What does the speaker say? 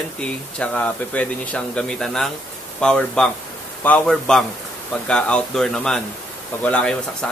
Tsaka pwede nyo siyang gamitan ng power bank. Power bank pagka outdoor naman. Pag wala kayong masaksakan.